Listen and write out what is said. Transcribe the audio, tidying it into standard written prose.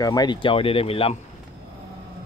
Máy đi choi DD15.